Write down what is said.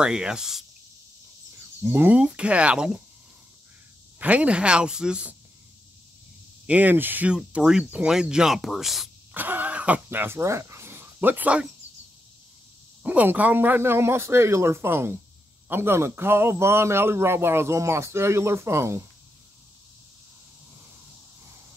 Grass, move cattle, paint houses, and shoot three-point jumpers. That's right. But, sir, I'm going to call him right now on my cellular phone. I'm going to call Von Alley Rottweilers on my cellular phone.